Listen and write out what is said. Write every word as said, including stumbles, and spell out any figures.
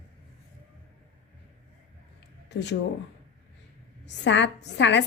તો જુઓ, સાત સાડા.